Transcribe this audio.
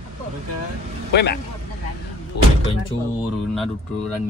ಪೋಯ್ಮೆ ಒಂಚೂರು ನಡುಟು ರನ್ನಿ.